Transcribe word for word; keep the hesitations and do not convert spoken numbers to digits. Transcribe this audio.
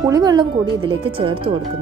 പുളിവെള്ളം കൂടി ഇതിലേക്ക് ചേർത്ത് കൊടുക്കുന്നു.